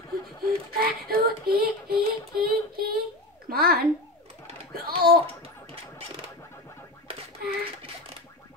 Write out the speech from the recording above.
Come on. Oh.